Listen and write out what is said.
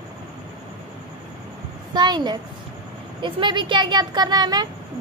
Sine x. इसमें भी क्या ज्ञात करना है हमें?